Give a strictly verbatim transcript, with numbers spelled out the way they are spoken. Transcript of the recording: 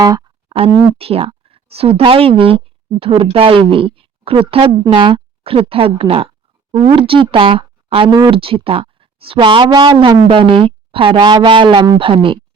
ಅಂತ್ಯ, ಸುದೈವಿ ದುರ್ದೈವಿ, ಕೃತಜ್ಞ ಕೃತಘ್ನ, ಊರ್ಜಿತ ಅನೂರ್ಜಿತ, ಸ್ವಾವಲಂಬನೆ ಪರಾವಲಂಬನೆ.